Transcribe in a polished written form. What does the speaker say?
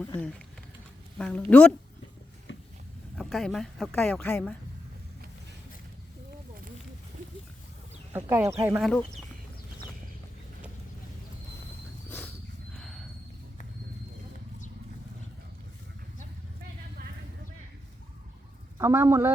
เออ วางลงหยุด เอาไก่มา เอาไก่เอาไข่มา เอาไก่เอาไข่มาลูก เอามาหมดเลย